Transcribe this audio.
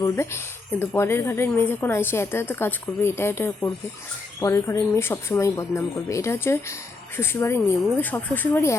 বলবে, কিন্তু পরের ঘরের মেয়ে যখন এসে এত এত কাজ করবে, এটা এটা করবে, পরের ঘরের মেয়ে সবসময়ই বদনাম করবে। এটা হচ্ছে শ্বশুরবাড়ির নিয়ম। কিন্তু সব শ্বশুরবাড়ি।